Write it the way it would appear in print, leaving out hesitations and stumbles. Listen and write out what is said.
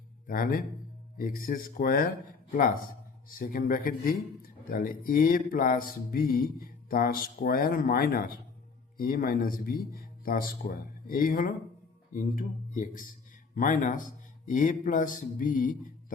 তাহলে x square plus, second bracket দিই, তাহলে এ প্লাস বি তার square minus a minus b তার স্কোয়ার, এই হলো, into x minus a plus b।